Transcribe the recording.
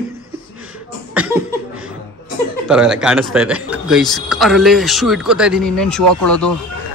ಪರವಾಗಿಲ್ಲ, ಕಾಣಿಸ್ತಾ ಇದೆ. ಗೈಸ್, ಕಾರಲ್ಲಿ ಶೂ ಇಟ್ಕೋತಾ ಇದ್ದೀನಿ, ಇನ್ನೇನು ಶೂ ಹಾಕೊಳ್ಳೋದು.